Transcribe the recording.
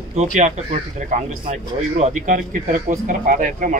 ಟೋಪಿ ಹಾಕಕ್ ಹೊರಟಿದ್ದಾರೆ ಕಾಂಗ್ರೆಸ್ ನಾಯಕರು. ಇವರು ಅಧಿಕಾರಕ್ಕೆ ತರಕ್ಕೋಸ್ಕರ ಪಾದಯಾತ್ರೆ.